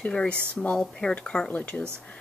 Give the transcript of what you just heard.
Two very small paired cartilages.